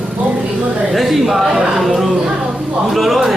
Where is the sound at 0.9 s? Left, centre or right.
Centre.